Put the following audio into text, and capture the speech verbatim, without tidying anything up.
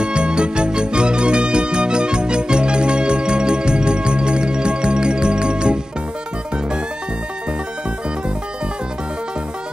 (no speech)